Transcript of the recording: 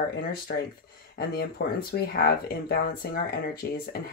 Our inner strength and the importance we have in balancing our energies and